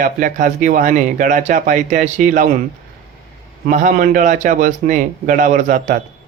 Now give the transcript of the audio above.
आपल्या खाजगी वाहने गडाच्या पायथ्याशी लावून महामंडळाच्या बसने गडावर जातात.